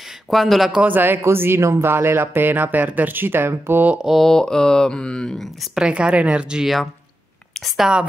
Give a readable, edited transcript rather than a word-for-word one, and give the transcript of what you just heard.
Quando la cosa è così non vale la pena perderci tempo o sprecare energia. Sta a